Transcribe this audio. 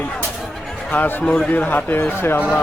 হাঁস মুরগির হাটে এসে আমরা।